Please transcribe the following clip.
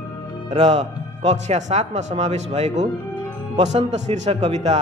र कक्षा 7 मा समावेश भएको वसन्त शीर्षक कविता।